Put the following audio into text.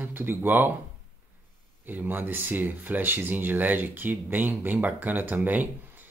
Tudo igual. Ele manda esse flashzinho de LED aqui, bem, bem bacana também.